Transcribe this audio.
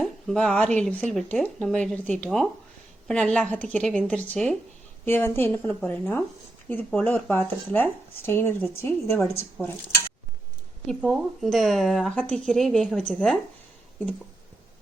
நம்ம 6-7 விசில் விட்டு நம்ம எடுத்துட்டோம். இப்போ நல்லா அகத்திக்கீரை வெந்துருச்சு. இதை வந்து என்ன பண்ண போகிறேன்னா, இது போல் ஒரு பாத்திரத்தில் ஸ்ட்ரெயினர் வச்சு இதை வடிச்சுக்க போகிறேன். இப்போது இந்த அகத்திக்கீரையை வேக வச்சதை இது.